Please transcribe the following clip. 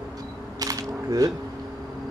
Good.